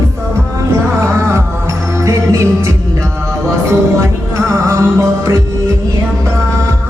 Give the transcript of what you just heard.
สว่างลา เพชรนินจินดาว่าสวยงามบ่เปรียบตา